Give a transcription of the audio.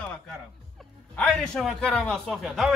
Vakarav. Ajde še vakarava, Sofija, davai.